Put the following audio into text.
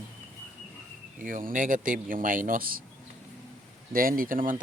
Yung negative, yung minus. Then, dito naman.